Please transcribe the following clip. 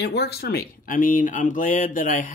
It works for me. I mean, I'm glad that I